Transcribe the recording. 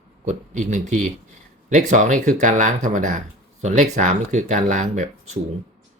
กดอีกหนึ่งที เลข 2 นี่คือการล้างธรรมดา ส่วนเลข 3 นี่คือการล้างแบบสูง